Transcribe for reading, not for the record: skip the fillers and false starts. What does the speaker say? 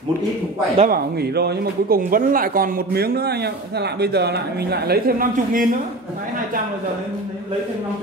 Một ít cũng quay. Đã bảo nghỉ rồi nhưng mà cuối cùng vẫn lại còn một miếng nữa anh em. Thế lại bây giờ lại mình lại lấy thêm 50.000 nữa. Nãy 200 rồi giờ lên lấy thêm 50.